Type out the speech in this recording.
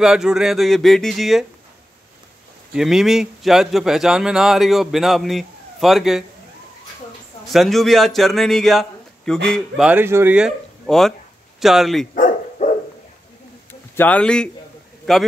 बार जुड़ रहे हैं तो ये बेटी जी है, ये मीमी शायद जो पहचान में ना आ रही हो बिना अपनी फर के। संजू भी आज चरने नहीं गया क्योंकि बारिश हो रही है। और चार्ली का भी।